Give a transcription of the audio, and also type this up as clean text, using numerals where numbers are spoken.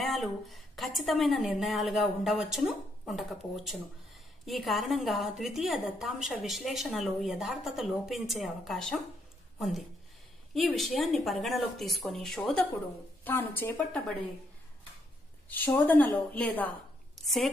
నిర్ణయాలు ఖచ్చితమైన నిర్ణయాలుగా ఉండవచ్చును, ఉండకపోవచ్చును. ఈ కారణంగా ద్వితీయ దత్తాంశ విశ్లేషణలో యథార్థత లోపించే అవకాశం ఉంది. ఈ విషయాన్ని పరిగణలోకి తీసుకొని శోధకుడు తాను చేపట్టబడే శోధనలో లేదా